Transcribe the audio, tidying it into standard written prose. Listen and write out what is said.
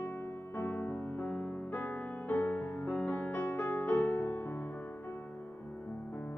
(no speech)